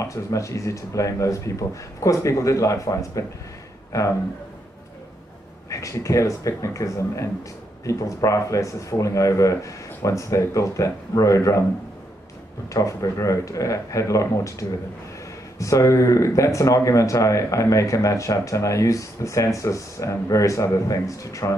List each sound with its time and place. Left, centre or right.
0.0 s speech: left
5.7 s speech: left
12.7 s speech: left